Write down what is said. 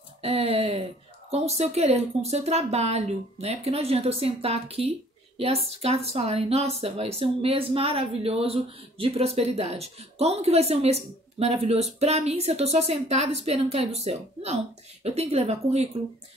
com o seu querer, com o seu trabalho, né? Porque não adianta eu sentar aqui e as cartas falarem, nossa, vai ser um mês maravilhoso de prosperidade. Como que vai ser um mês maravilhoso pra mim se eu tô só sentada esperando cair do céu? Não, eu tenho que levar currículo.